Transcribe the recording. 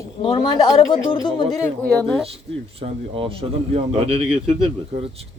Normalde araba durdu mu direkt Hava uyanır. değişikliği yükseldi. Aşağıdan bir anda Anneni getirdin mi? yukarı çıktı.